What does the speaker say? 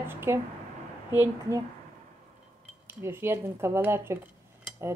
Pięknie. Już jeden kawałeczek.